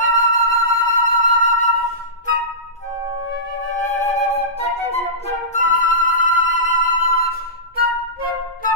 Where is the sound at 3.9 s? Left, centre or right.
Centre.